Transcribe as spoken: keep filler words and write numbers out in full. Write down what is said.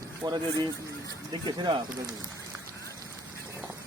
পরে যদি দেখতে সেরা।